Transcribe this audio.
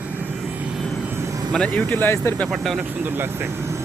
মানে ইউটিলাইজের ব্যাপারটা অনেক সুন্দর লাগছে।